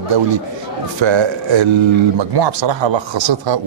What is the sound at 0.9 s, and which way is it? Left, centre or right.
Speech, right.